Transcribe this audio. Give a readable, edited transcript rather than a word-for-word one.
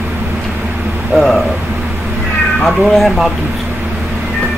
My daughter had my